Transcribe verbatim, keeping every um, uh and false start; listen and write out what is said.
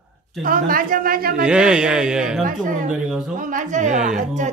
저 어, 맞아, 맞아, 맞아. 예, 예, 예. 남쪽으로 맞아요. 내려가서 어, 맞아요. 예, 예. 아, 저,